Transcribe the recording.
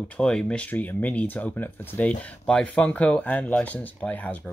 Toy Mystery Mini to open up for today by Funko and licensed by Hasbro.